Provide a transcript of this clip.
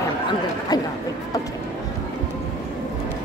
I got it. Okay.